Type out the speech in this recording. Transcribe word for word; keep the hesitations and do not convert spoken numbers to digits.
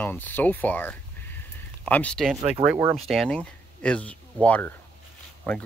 So far, I'm standing like right where I'm standing is water.